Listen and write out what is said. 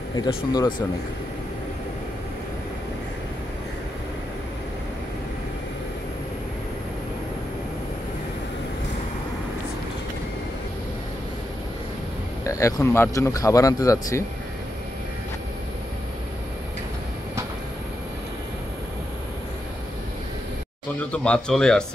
এটা সুন্দর আছে অনেক। এখন মার জন্য খাবার আনতে যাচ্ছি। পর্যন্ত মা চলে আসছে।